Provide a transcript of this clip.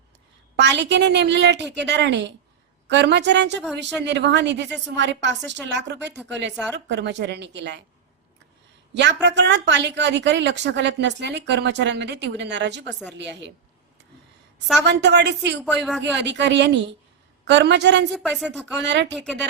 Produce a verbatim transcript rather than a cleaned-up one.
पालिकेने नेमलेल्या ठेकेदाराने कर्मचाऱ्यांच्या भविष्य निर्वाह निधीचे सुमारे पासष्ट लाख रुपये थकवल्याचा आरोप कर्मचाऱ्यांनी केला आहे. या प्रकरणात पालिका अधिकारी लक्ष घालत नसल्याने कर्मचाऱ्यांमध्ये तीव्र नाराजी पसरली आहे. सावंतवाडीचे उपविभागीय अधिकारी यांनी कर्मचाऱ्यांचे पैसे थकवणाऱ्या ठेकेदार.